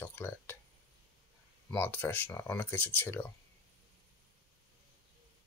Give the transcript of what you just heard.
Chocolate, mouth freshener, অনেক কিছু ছিল।